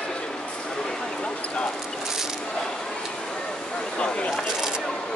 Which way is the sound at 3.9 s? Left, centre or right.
Left.